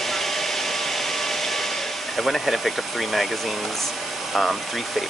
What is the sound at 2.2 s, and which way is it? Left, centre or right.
Speech, centre.